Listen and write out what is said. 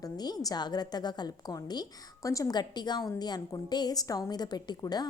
జాగ్రత్తగా కలుపుకోండి. కొంచెం గట్టిగా ఉంది అనుకుంటే స్టవ్ మీద పెట్టి కూడా.